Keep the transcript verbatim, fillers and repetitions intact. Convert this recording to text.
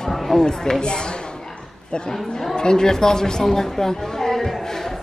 Oh, what's this? Like a pantry closet or something like that.